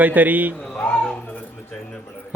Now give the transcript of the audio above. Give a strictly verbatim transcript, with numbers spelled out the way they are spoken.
काहीतरी.